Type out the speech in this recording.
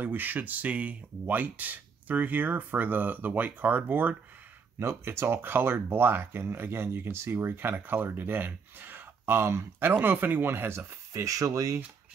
We should see white through here for the white cardboard. Nope, it's all colored black. And again, you can see where he kind of colored it in. I don't know if anyone has officially